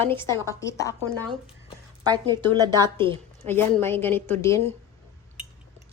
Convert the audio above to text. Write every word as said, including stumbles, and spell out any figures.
Next time makakita ako ng partner tulad dati. Ayan, may ganito din.